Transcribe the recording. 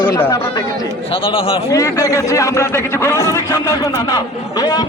আমরা দেখেছি। সাদাটা হাঁস। কি দেখেছি আমরা দেখেছি। ঘোড়া সামনে আসবেন না, না।